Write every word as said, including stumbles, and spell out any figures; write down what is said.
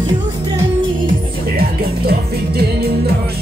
Я готов и день, и ночь.